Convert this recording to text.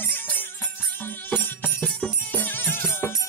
(no speech)